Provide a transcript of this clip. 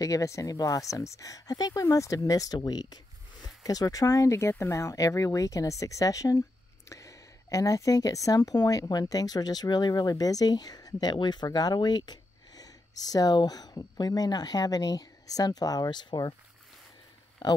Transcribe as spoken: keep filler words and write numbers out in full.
To give us any blossoms. I think we must have missed a week because we're trying to get them out every week in a succession. And I think at some point when things were just really, really busy that we forgot a week. So we may not have any sunflowers for a